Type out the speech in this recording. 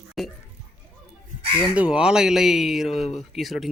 இது வந்து வாழை இலை கீசு ரொட்டி.